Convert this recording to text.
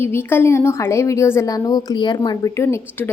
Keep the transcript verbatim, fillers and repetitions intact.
ಈ ವೀಕಲ್ಲಿ ನಾನು ಹಳೆ ವೀಡಿಯೋಸ್ ಎಲ್ಲನೂ ಕ್ಲಿಯರ್ ಮಾಡಿಬಿಟ್ಟು ನೆಕ್ಸ್ಟ್.